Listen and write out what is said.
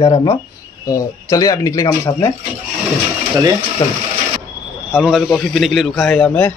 जा रहे हैं हम लोग। तो चलिए अभी निकलेंगे हम लोग साथ में। चलिए। चलो, हम लोग अभी कॉफ़ी पीने के लिए रुका है यहाँ में।